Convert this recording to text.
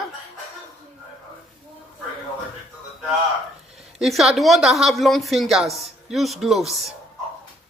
If you are the one that have long fingers, use gloves.